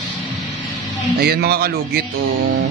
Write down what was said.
Ayan mga kalugit, oh.